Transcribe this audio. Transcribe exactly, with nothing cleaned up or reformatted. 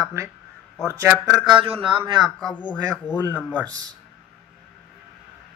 आपने, और चैप्टर का जो नाम है आपका वो है होल नंबर्स।